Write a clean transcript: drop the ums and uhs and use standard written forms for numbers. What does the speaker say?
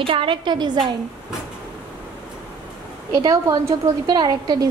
এটা আরেকটা ডিজাইন, এটাও পঞ্চপ্রদীপের আরেকটা।